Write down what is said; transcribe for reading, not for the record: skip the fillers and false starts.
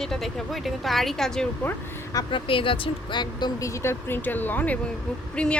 যেটা দেখাবো এটা কিন্তু আরি কাজের উপর আপনারা পেয়ে যাচ্ছেন, একদম ডিজিটাল প্রিন্টের লন এবং প্রিমিয়াম।